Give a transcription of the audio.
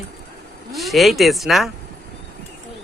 সেই টেস্ট না?